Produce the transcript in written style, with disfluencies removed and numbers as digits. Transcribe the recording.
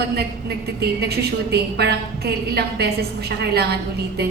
Pag nagshooting, parang ilang beses mo siya kailangan ulitin.